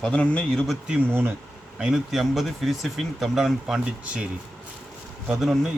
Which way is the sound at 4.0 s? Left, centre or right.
Centre.